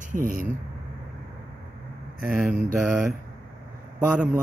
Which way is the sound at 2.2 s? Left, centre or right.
Centre.